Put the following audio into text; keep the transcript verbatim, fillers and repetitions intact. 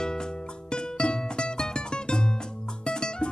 (no speech)